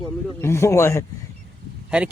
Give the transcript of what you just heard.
હરખી.